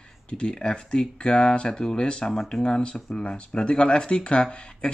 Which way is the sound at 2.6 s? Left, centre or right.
Left.